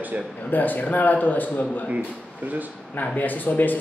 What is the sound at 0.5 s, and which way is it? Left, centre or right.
Speech, left.